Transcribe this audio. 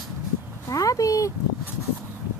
Robbie.